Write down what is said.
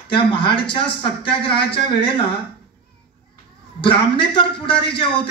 त्या महाडच्या सत्याग्रहाच्या वेळेला ब्राह्मणेतर पुढारी जे होते.